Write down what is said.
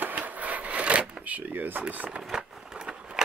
Let me show you guys this thing.